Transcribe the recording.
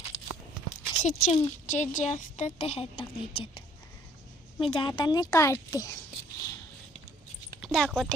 असे चिमचे जे असतात ते ह्यात टाकायचे. मी जाताना काढते, दाखवते.